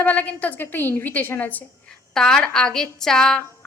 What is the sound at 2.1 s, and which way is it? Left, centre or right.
A woman's voice, centre.